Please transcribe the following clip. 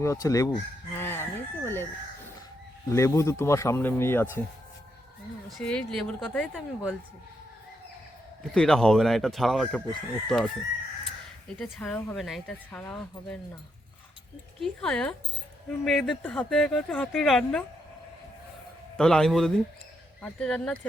হচ্ছে লেবু। হ্যাঁ, আমি তো লেবু। লেবু তো তোমার সামনে এমনি আছে। সেই লেবুর কথাই তো আমি বলছি। কিন্তু এটা হবে না, এটা ছাড়াও একটা প্রশ্ন উত্তর আছে। এটা ছাড়াও হবে না, এটা ছাড়াও হবে না। কি খায় আর? মেয়েদের তো হাতে এক হাতে রান্না। তাহলে আমি বলে দিই। হাতে রান্না।